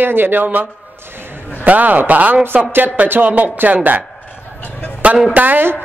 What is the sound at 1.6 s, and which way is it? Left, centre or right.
A woman's voice, right.